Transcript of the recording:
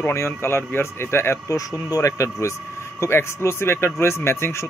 Onion colour viewers, এটা এত সুন্দর একটা ড্রেস, খুব এক্সক্লুসিভ একটা ড্রেস, ম্যাচিং।